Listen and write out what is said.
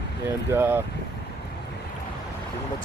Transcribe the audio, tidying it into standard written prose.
And give them a